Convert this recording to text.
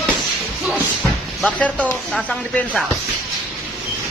Boxer to, taas ang depensa.